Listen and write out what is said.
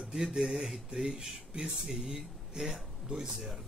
DDR3 PCI E20.